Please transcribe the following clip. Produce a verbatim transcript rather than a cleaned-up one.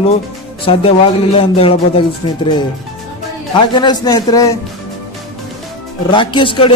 ಸಾಧ್ಯವಾಗಲಿಲ್ಲ ಎಂದು ಹೇಳಬಹುದಾಗಿದೆ ಸ್ನೇಹಿತರೆ. ಹಾಗೇನೆ ಸ್ನೇಹಿತರೆ, ರಾಕೇಶ್ ಕಡೆ.